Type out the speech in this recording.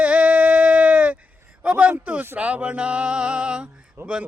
ಬಂತು ಶ್ರಾವಣ. ಬಂತು.